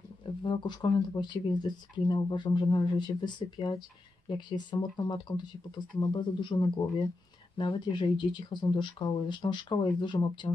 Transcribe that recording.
W roku szkolnym to właściwie jest dyscyplina. Uważam, że należy się wysypiać. Jak się jest samotną matką, to się po prostu ma bardzo dużo na głowie. Nawet jeżeli dzieci chodzą do szkoły. Zresztą szkoła jest dużym obciążeniem.